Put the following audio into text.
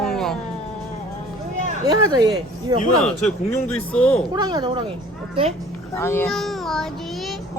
공룡. 얘 하자, 얘. 얘 호랑이. 이유야, 저기 공룡도 있어. 호랑이 하자, 호랑이. 어때? 아니야. 공룡 어디?